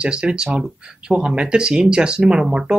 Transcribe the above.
చేస్తేనే చాలు. సో ఆ మెథడ్స్ ఏం చేస్తుంది మనం మొత్తం.